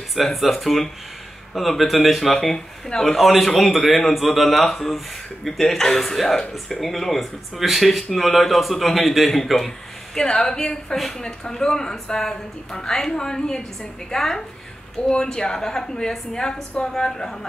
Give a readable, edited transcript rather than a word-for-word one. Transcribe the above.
Es ernsthaft tun. Also bitte nicht machen. Genau. Und auch nicht rumdrehen und so danach. Es gibt ja echt alles. Ja, es ist ungelogen. Es gibt so Geschichten, wo Leute auf so dumme Ideen kommen. Genau, aber wir verhüten mit Kondomen und zwar sind die von Einhorn hier, die sind vegan. Und ja, da hatten wir jetzt einen Jahresvorrat oder haben wir